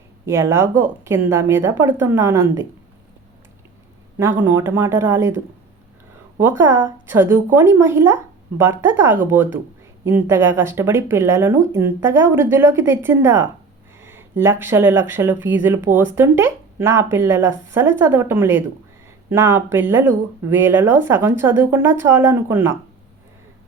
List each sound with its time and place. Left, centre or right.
0.3 s speech: centre
4.2 s speech: centre
6.4 s speech: centre